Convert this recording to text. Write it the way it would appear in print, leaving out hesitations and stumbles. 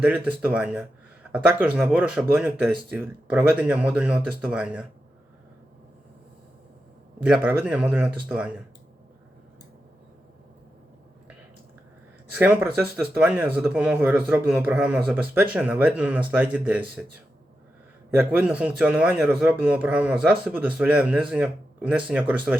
Моделі тестування, а також набору шаблонів тестів проведення модульного тестування. Для проведення модульного тестування. Схема процесу тестування за допомогою розробленого програмного забезпечення наведена на слайді 10. Як видно, функціонування розробленого програмного засобу дозволяє внесення користувача.